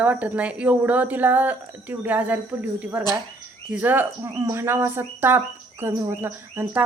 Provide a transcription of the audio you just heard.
वाटत नाही एवढं तिला, तेवढी आजारी पडली होती बरं का. तिचं म्हणावं असा ताप कमी होत ना आणि ताप.